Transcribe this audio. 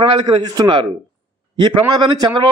ప్రణాళిక రచిస్తున్నారు. ఈ ప్రమాదాన్ని చంద్రబాబు